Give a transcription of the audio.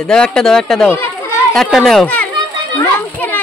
দাও একটা, দাও একটা, দাও একটা, নাও।